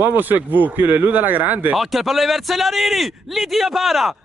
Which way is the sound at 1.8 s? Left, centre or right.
Centre.